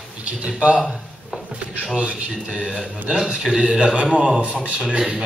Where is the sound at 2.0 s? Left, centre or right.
Right.